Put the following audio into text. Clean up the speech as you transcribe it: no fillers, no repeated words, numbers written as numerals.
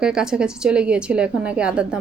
কাছাকাছি চলে গিয়েছিল, এখন নাকি আদার দাম।